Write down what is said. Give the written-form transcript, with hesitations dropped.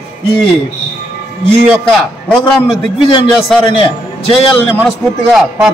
ఈ యొక్క ప్రోగ్రాంను దిగ్విజయం చేస్తారని చేయాలని మనస్ఫూర్తిగా.